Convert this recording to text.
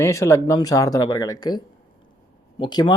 மேஷ லக்னம் சார்ந்த நபர்களுக்கு முக்கியமான